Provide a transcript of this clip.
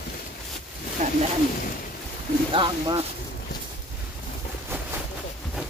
Anăn. Ang mă.